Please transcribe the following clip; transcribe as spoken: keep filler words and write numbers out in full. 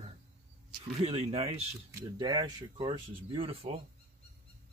Really nice. The dash, of course, is beautiful.